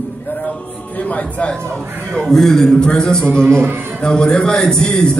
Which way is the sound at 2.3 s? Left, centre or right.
Centre.